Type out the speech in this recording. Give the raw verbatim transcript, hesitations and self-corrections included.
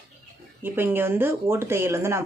இப்போ இங்கே வந்து ஓட்டு தையல் வந்து நான்.